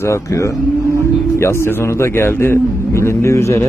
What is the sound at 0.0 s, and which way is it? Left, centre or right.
Speech, left.